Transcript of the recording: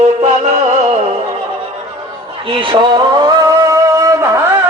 পালো কি শোভা।